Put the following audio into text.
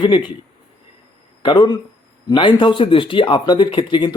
Definitely, কারণ ninth হাউসের দৃষ্টি আপনাদের ক্ষেত্রে কিন্তু।